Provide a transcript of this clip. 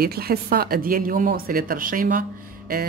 الحصة ديال اليوم وسيلة الرشيمه.